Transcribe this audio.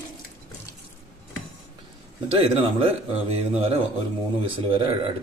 എന്നിട്ട് ഇതിനെ നമ്മൾ വേവുന്ന വരെ ഒരു 3 വിസിൽ വരെ.